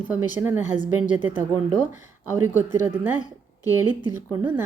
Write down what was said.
Information ನನ್ನ husband ಜೊತೆ ತಗೊಂಡು ಅವ್ರಿಗೆ ಗೊತ್ತಿರೋದನ್ನು ಕೇಳಿ ತಿಳ್ಕೊಂಡು.